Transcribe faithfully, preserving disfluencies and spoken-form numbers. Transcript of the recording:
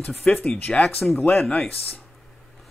To fifty, Jackson Glenn. Nice.